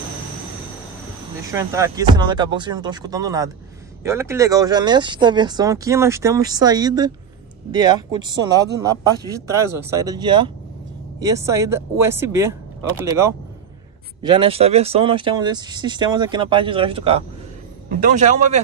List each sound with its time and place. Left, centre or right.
1.5 s a man's voice: centre